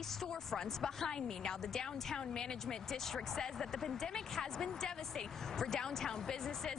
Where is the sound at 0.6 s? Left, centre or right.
Centre.